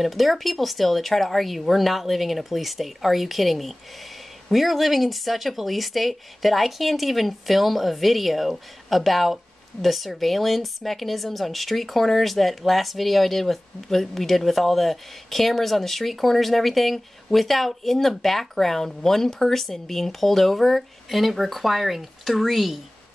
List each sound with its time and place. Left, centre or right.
0.0 s speech: centre